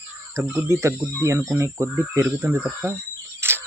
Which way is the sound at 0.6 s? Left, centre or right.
Right.